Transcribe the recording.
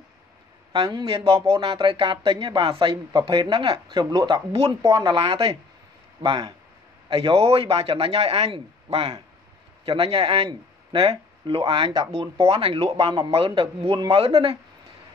ហើយមានបងប្អូនណាត្រូវការទិញទេបាទសីប្រភេទហ្នឹងខ្ញុំលក់តែ4000ដុល្លារទេបាទអាយយបាទចំណេញហើយអញបាទចំណេញហើយអញណាលក់អញតែ4000អញលក់បាន10000ទៅ40000ណា។